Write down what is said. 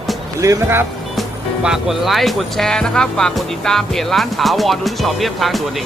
อย่าลืมนะครับ ฝากกดไลค์กดแชร์นะครับ ฝากกดติดตามเพจร้านถาวรดูที่ช็อปเลียบทางด่วนเอก